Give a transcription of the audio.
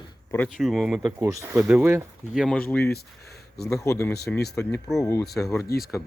Працюємо ми також з ПДВ, є можливість. Знаходимося місто Дніпро, вулиця Гвардійська.